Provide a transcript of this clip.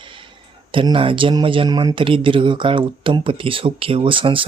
त्यांना जन्मजन्मांतरी दीर्घकाळ उत्तम पती सौख्य व संसार.